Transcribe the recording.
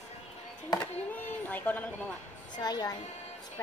O, ikaw naman gumawa. So, ayun.